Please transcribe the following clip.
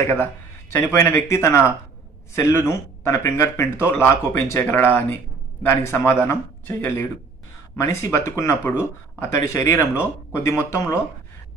కదా, చనిపోయిన వ్యక్తి తన సెల్లును తన ఫింగర్ ప్రింట్తో లాక్ ఓపెన్ చేయగలడా అని. దానికి సమాధానం చేయలేడు. మనిషి బతుకున్నప్పుడు అతడి శరీరంలో కొద్ది మొత్తంలో